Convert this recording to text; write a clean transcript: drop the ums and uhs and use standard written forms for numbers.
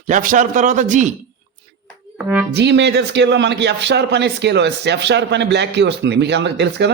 F sharp తర్వాత G. G major స్కేల్లో మనకి ఎఫ్ షార్ప్ అనే scale, F sharp అనే బ్లాక్ కీ వస్తుంది, మీకు అందరికి తెలుసు కదా.